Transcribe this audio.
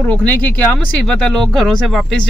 रोकने की क्या मुसीबत है, लोग घरों से वापस।